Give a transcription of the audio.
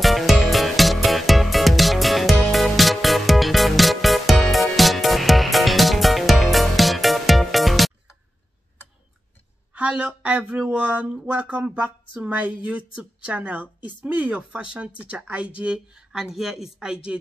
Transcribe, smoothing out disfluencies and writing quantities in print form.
Hello everyone, welcome back to my YouTube channel. It's me, your fashion teacher IJ, and here is IJ.